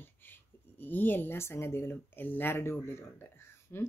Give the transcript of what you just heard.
ഈ എല്ലാ സംഗതികളും എല്ലാവരുടെയും ഉള്ളിലുണ്ട്.